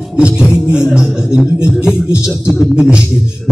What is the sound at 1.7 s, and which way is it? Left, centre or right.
Speech, centre.